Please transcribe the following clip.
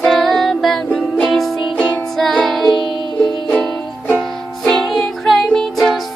สาบานว่าไม่เสียใจ เสียใครไม่เท่า